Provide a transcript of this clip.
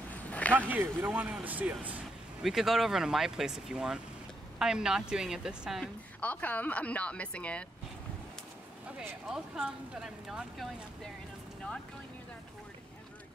Not here. We don't want anyone to see us. We could go over to my place if you want. I am not doing it this time. I'll come. I'm not missing it. Okay, I'll come, but I'm not going up there, and I'm not going near that board ever again.